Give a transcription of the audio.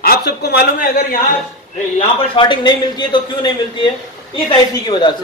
आप सबको मालूम है अगर यहाँ पर शॉर्टिंग नहीं मिलती है तो क्यों नहीं मिलती है, इस आईसी की वजह से।